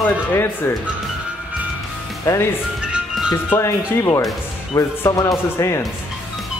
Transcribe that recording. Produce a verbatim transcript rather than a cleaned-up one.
Answer. And he's, he's playing keyboards with someone else's hands.